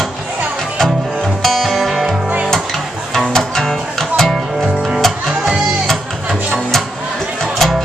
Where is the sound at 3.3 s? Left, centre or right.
Centre.